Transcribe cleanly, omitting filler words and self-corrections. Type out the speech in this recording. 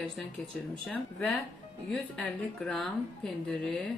Süzgəcdən keçirmişəm və 150 qram pendiri.